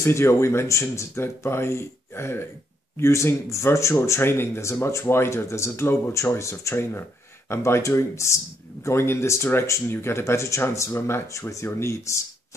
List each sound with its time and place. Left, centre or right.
0.0 s speech: left